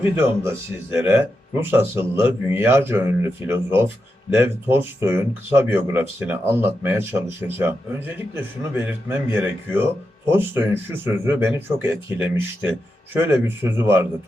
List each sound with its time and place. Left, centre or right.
0.0 s a man's voice: centre